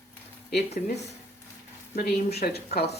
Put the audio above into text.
Etimiz böyle yumuşacık kalsın.